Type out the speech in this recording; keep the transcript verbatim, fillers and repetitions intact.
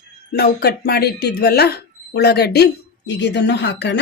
ನಾವು ಕಟ್ ಮಾಡಿ ಇಟ್ಟಿದ್ವಲ್ಲ ಉಳ್ಳಾಗಡ್ಡಿ, ಈಗ ಇದನ್ನು ಹಾಕೋಣ.